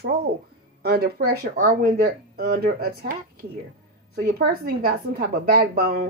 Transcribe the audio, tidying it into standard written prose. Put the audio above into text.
Control under pressure or when they're under attack here. So your person got some type of backbone.